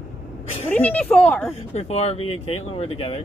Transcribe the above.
What do you mean before? Before me and Caitlin were together.